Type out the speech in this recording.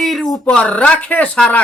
উপর রাখে সারা।